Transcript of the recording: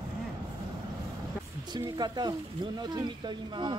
積み方を布積みと言います。